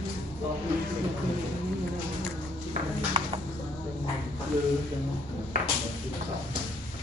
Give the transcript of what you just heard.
លើចឹង។